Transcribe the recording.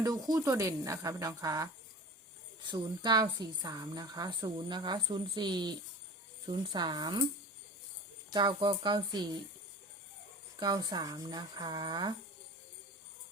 ดูคู่ตัวเด่นนะคะพี่น้องคะ0943นะคะ0นะคะ04 03 9ก็94 93นะคะ